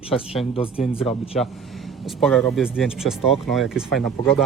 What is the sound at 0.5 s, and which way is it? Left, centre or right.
Speech, centre.